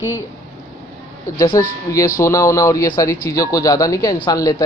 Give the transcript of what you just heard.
कि जैसे ये सोना वोना और ये सारी चीज़ों को ज़्यादा नहीं क्या इंसान लेता।